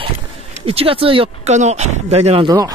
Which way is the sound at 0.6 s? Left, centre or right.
Right.